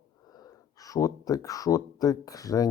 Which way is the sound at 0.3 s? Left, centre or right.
Centre.